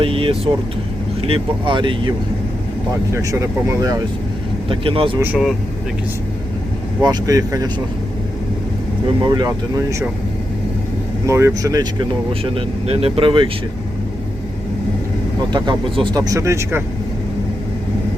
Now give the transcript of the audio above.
Її сорт хліб Аріїв. Так, якщо не помиляюсь. Такі назви, що якісь важко їх, звісно, вимовляти. Ну нічого. Нові пшенички, нові ще не привикші. Отака безоста пшеничка.